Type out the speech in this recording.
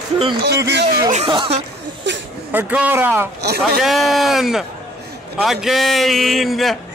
Santo Dio! Ancora! Again! Again!